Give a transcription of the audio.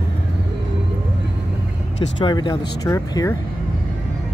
Just driving down the strip here.